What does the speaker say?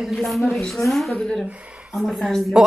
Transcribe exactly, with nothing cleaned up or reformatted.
Ben nar ekşisi sıkabilirim. Ama sen O